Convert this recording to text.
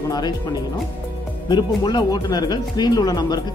Arrange பண்ணிக்கணும். விருப்பமுள்ள ஓட்டுநர்கள் ஸ்க்ரீனில் உள்ள நம்பருக்கு.